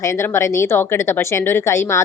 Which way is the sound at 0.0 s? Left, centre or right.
Left.